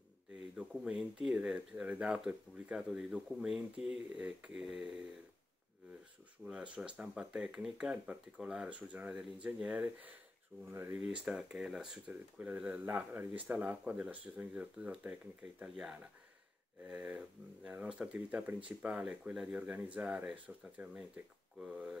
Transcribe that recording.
Dei documenti, redatto e pubblicato dei documenti sulla stampa tecnica, in particolare sul Giornale degli Ingegneri, su una rivista che è la rivista L'Acqua dell'Associazione Idrotecnica Italiana. La nostra attività principale è quella di organizzare sostanzialmente